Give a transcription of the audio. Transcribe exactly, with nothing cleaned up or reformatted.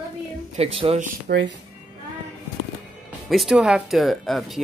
Pixels, Brave. We still have to uh,